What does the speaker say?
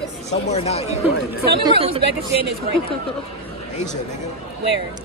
Somewhere not Europe. Tell me where Uzbekistan is right now. Asia, nigga. Where?